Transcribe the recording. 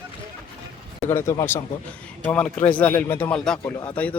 इकडे तुम्हाला सांगतो, विमान क्रॅश झालेलं मी तुम्हाला दाखवलं. आता इथं.